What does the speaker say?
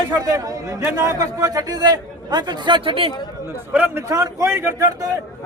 چھڈ دے، جے نہ کچھ کوئی چھڈی دے انکل، چھڈی، پر نقصان کوئی نہیں چھڈ دے۔